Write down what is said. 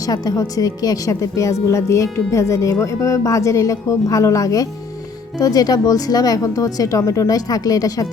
সাথে হচ্ছে কি একসাথে পেঁয়াজগুলো দিয়ে একটু ভেজে নেব। এভাবে ভাজে নিলে খুব ভালো লাগে। তো যেটা বলছিলাম, এখন তো হচ্ছে টমেটো নাই, থাকলে এটার সাথে।